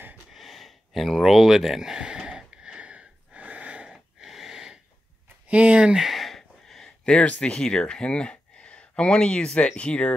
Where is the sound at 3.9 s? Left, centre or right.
Centre.